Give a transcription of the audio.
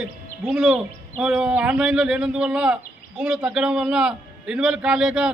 భూములు ఆన్లైన్లో లేనందువల్ల భూములు తగ్గడం వల్ల రెన్యువల్ కాలేక.